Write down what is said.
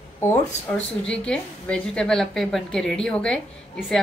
Oats और सूजी के वेजिटेबल अप्पे बनके रेडी हो गए। इसे।